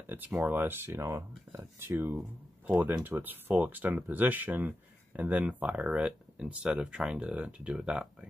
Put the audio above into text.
It's more or less, you know, to pull it into its full extended position and then fire it instead of trying to do it that way.